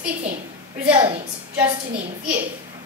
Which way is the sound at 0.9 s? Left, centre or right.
Centre.